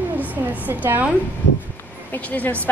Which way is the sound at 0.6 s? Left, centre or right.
Right.